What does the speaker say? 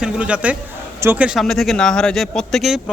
গুলো যাতে চোখের সামনে থেকে না হারা যায়, প্রত্যেকেই।